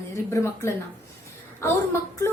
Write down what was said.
ಇಬ್ರು ಮಕ್ಕಳನ್ನ. ಅವ್ರ ಮಕ್ಕಳು.